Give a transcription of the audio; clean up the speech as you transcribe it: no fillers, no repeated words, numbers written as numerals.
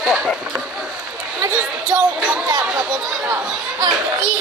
I just don't want that bubble to pop.